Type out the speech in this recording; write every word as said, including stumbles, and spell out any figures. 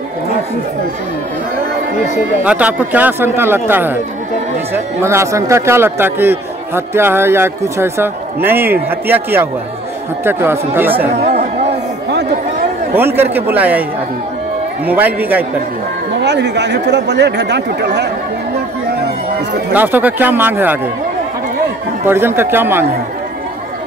हाँ, तो आपको क्या आशंका लगता है? जी सर, मतलब आशंका क्या लगता है कि हत्या है या कुछ ऐसा? नहीं, हत्या किया हुआ है। हत्या की आशंका लगता है। फोन करके बुलाया है आदमी, मोबाइल भी गायब कर दिया। मोबाइल भी गायब है, पूरा ब्लेड है, दांत टूटल है। तो आप सबका क्या मांग है आगे? परिजन का क्या मांग है?